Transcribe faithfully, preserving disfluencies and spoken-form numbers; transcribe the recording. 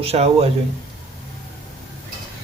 આવવા જોઈએ.